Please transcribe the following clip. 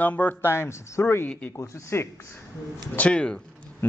Number times 3 equals to 6. 2.